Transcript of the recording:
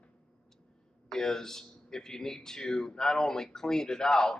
is if you need to not only clean it out,